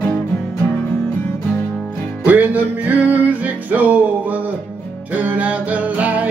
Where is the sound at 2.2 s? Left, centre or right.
Centre.